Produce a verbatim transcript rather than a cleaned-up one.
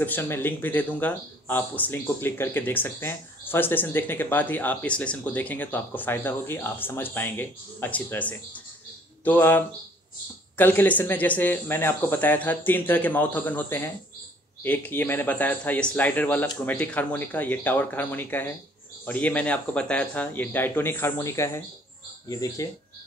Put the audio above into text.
Description में link भी दे दूंगा, आप उस लिंक को क्लिक करके देख सकते हैं। फर्स्ट लेसन देखने के बाद ही आप इस लेसन को देखेंगे तो आपको फ़ायदा होगी, आप समझ पाएंगे अच्छी तरह से। तो आ, कल के लेसन में जैसे मैंने आपको बताया था तीन तरह के माउथ ऑर्गन होते हैं। एक ये मैंने बताया था ये स्लाइडर वाला क्रोमेटिक हार्मोनिका, ये टावर का हार्मोनिका है, और ये मैंने आपको बताया था ये डायटोनिक हार्मोनिका है, ये देखिए।